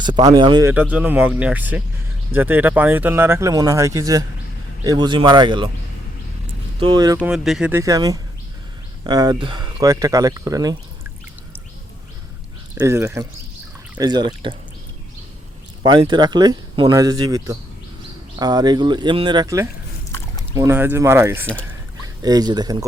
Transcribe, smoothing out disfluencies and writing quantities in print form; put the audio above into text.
পানি, আমি এটার জন্য মগ নিয়ে আসছি, যাতে এটা পানির ভিতর না রাখলে মনে হয় কি যে এই বুঝি মারা গেল। তো এরকমের দেখে দেখে আমি কয়েকটা কালেক্ট করে নিই। এই যে দেখেন, এই যে আরেকটা, পানিতে রাখলেই মনে হয় যে জীবিত, আর এগুলো এমনি রাখলে মনে হয় যে মারা গেছে। এই যে দেখেন।